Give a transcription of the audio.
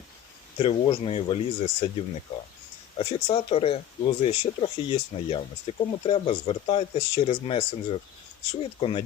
Тривожної валізи садівника. А фіксатори лози ще трохи є в наявності. Кому треба, звертайтесь через месенджер. Швидко.